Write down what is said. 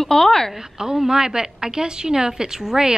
You are. Oh my, but I guess, you know, if it's rail,